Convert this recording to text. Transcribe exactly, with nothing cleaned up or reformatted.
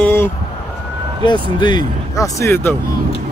Yes, indeed. I see it though.